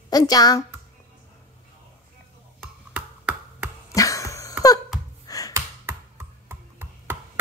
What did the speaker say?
うんちゃん。